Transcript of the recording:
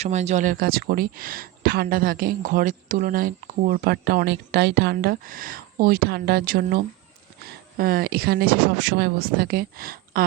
সময় জলের কাজ করি, ঠান্ডা থাকে। ঘরের তুলনায় কুয়োর পাড়টা অনেকটাই ঠান্ডা। ওই ঠান্ডার জন্য এখানে এসে সবসময় বসে থাকে।